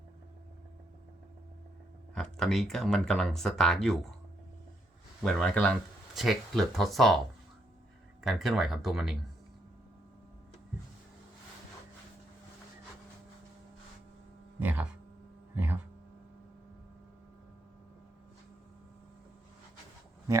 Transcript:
ครับ ตอนนี้ก็มันกำลังสตาร์ทอยู่ เหมือนมันกำลังเช็คหรือทดสอบ การเคลื่อนไหวของตัวมันเอง เนี่ยครับ นี่ครับ เนี่ย